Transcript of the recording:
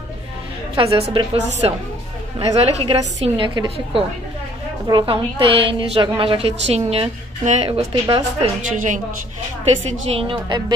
Fazer a sobreposição. Mas olha que gracinha que ele ficou. Vou colocar um tênis, joga uma jaquetinha, né? Eu gostei bastante, gente. Tecidinho é bem